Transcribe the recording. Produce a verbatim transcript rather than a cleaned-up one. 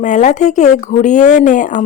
মেলা থেকে ঘুরিয়ে এনে।